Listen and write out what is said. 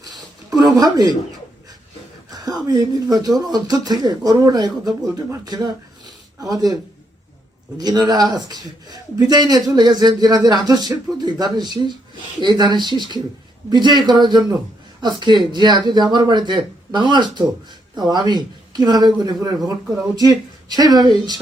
কোনোভাবেই আমি এই নির্বাচন অন্তর থেকে করবো না, কথা বলতে পারছি না। আমাদের যিনারা আজকে বিদায় নিয়ে চলে গেছেন, যেনাদের আদর্শের প্রতীক ধানের শীষ, এই ধানের শীষকে বিজয়ী করার জন্য আজকে জিয়া যদি আমার বাড়িতে নাও আসতো, তাও আমি কিভাবে গনিপুরের ভোট করা উচিত সেইভাবে।